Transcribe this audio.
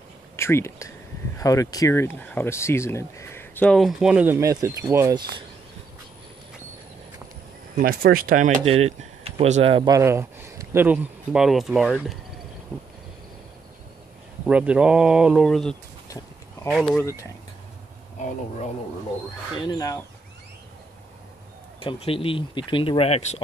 treat it, how to cure it, how to season it. So one of the methods was, my first time I did it was I bought a little bottle of lard, rubbed it all over the tank, all over the tank, all over, all over, all over, in and out, completely between the racks.